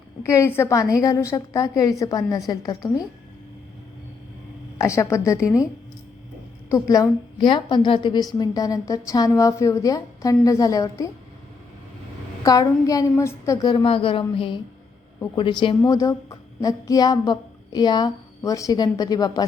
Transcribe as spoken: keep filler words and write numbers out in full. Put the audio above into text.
केळीचं पानही घालू शकता. केळीचं पान नसेल तर तुम्ही अशा पद्धतीने तूप लावून घ्या. पंधरा ते वीस मिनिटानंतर छान वाफ येऊ द्या. थंड झाल्यावरती काढून घ्या आणि मस्त गरमागरम हे उकडीचे मोदक नक्की या बाप या वर्षी गणपती बाप्पा.